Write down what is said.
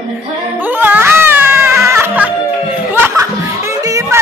Wow! Wow! Hindi pa.